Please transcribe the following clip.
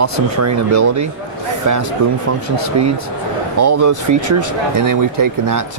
Awesome terrainability, fast boom function speeds, all those features, and then we've taken that